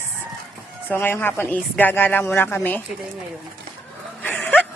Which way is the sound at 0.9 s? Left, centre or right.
Left.